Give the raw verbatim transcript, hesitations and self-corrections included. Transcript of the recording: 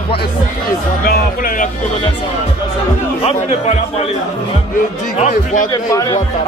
Non, pour la Togolais, ça. On finit de parler, parler. Il dit quand il voit, quand il voit.